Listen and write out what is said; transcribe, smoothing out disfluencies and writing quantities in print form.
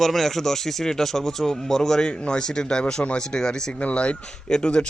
পারবেন। 110 সিসির এটা সর্বোচ্চ বড় গাড়ি, 9 সিটের ড্রাইভার সহ 9 সিটের গাড়ি, signal light A to Z।